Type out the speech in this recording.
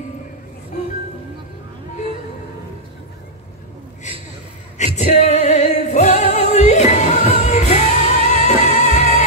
Die for you.